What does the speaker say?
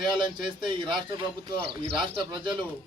చేయాలని చేస్తే ఈ రాష్ట్ర ప్రభుత్వం, ఈ రాష్ట్ర ప్రజలు.